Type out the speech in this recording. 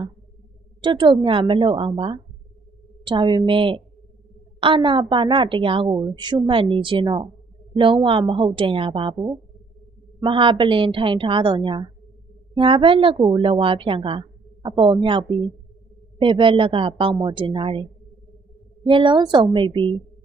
တွတ်တွတ်မြမလှုပ်အောင်ပါ။ဒါပေမဲ့အာနာပါနတရားကိုရှုမှတ်နေခြင်းတော့လုံးဝမဟုတ်တင်ရပါဘူး။မဟာပလင်ထိုင်ထားတော့ညာဘက်လက်ကိုလက်ဝါးဖြန့်ကအပေါ်မြောက်ပြီးဘယ်ဘက်လက်ကပေါင်ပေါ်တင်ထားတယ်။မျက်လုံးစုံမှိတ်ပြီး။